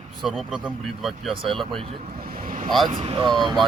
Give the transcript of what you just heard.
सर्वप्रथम ब्रीदवाक्य असायला पाहिजे. आज.